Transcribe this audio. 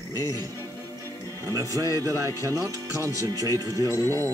Me? I'm afraid that I cannot concentrate with your law.